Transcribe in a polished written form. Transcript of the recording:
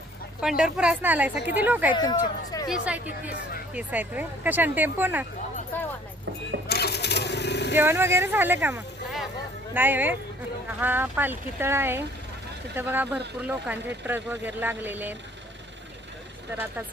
पंढरपुरासनं आलायसा? किती लोक आहेत तुमचे? 30 आहे ती, 30. 30 आहेत व्हय. कशाने, टेम्पो ना? जेवण वगैरे झालं का मग? नाही वे. हा पालखी तळ आहे. तिथं बघा, भरपूर लोकांचे ट्रक वगैरे लागलेले आहेत. तर आता.